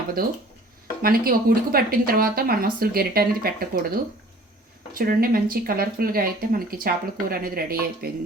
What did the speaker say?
అవ్వదు. మనకి ఒక ఉడుకు పట్టిన తర్వాత మనం అసలు గెరిట అనేది పెట్టకూడదు. చూడండి, మంచి కలర్ఫుల్గా అయితే మనకి చేపల కూర అనేది రెడీ అయిపోయింది.